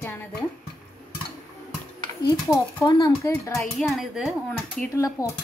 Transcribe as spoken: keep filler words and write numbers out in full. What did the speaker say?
ആണിത്. ഈ പോപ്കോൺ നമുക്ക് ഡ്രൈ ആണിത്, ഉണക്കിയിട്ടുള്ള പോപ്കോൺ.